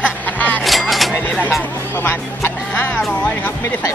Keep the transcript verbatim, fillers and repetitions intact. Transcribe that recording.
พันห้า ใบนี้ราคาประมาณ พันห้าร้อย นะครับไม่ได้ใส่